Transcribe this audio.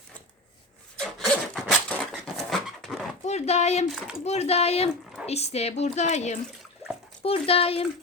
Buradayım, buradayım. İşte buradayım. Buradayım.